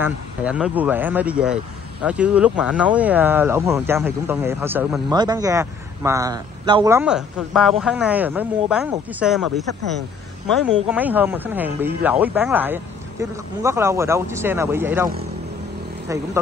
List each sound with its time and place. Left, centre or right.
0.0 s speech: centre
10.9 s speech: centre
16.1 s speech: centre